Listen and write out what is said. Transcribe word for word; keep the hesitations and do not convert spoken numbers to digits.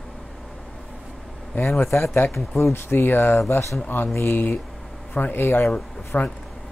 And with that, that concludes the uh, lesson on the front A R front.